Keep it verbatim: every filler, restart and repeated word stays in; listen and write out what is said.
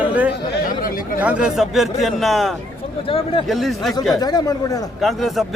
Congress ಅಭ್ಯರ್ಥಿಯನ್ನ ಗೆಲ್ಲಿಸಲಿಕ್ಕೆ Congress.